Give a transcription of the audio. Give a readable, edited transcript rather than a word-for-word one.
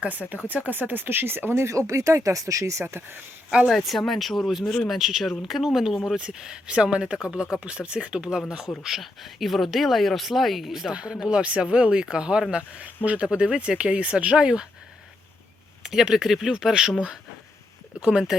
Касетах. Оця касета 160, вони і та 160, але ця меншого розміру і менші чарунки. Ну, в минулому році вся в мене така була капуста в цих, то була вона хороша. І вродила, і росла, і да, була вся велика, гарна. Можете подивитися, як я її саджаю. Я прикріплю в першому коментарі.